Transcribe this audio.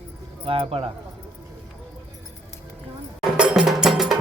पाया पडा.